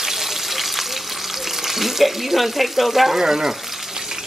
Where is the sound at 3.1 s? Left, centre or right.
Centre.